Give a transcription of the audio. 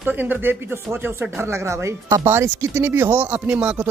तो इंद्रदेव की जो सोच है उससे डर लग रहा है भाई। अब बारिश कितनी भी हो अपनी माँ को तो।